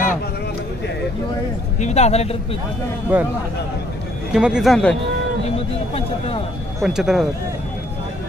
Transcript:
ही B 10,000 litre पिते. बरं, किंमत किती सांगताय? किंमत 75,000. 75,000.